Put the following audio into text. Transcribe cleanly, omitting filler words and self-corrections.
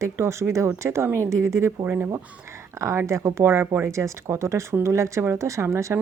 একটু অসুবিধা হচ্ছে, তো আমি ধীরে ধীরে পরে নেব। আর দেখো পরার পরে জাস্ট কতটা সুন্দর লাগছে বলো তো, সামনাসামনি।